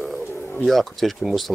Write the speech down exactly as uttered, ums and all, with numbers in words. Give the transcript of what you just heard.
U jako teškim uslovima.